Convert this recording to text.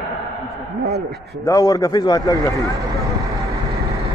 دور قفيز وهتلاقي قفيز.